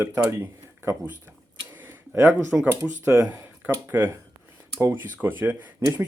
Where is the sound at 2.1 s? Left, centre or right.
Centre.